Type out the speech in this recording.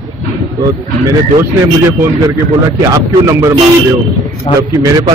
तो मेरे दोस्त ने मुझे फ़ोन करके बोला कि आप क्यों नंबर मांग रहे हो, जबकि मेरे पास।